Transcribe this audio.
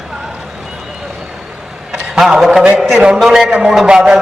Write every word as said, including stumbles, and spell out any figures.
ఆ, ఒక వ్యక్తి రెండు లేక మూడు బాధలు.